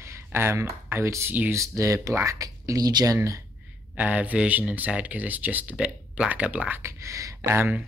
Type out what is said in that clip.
I would use the Black Legion version instead, because it's just a bit blacker black.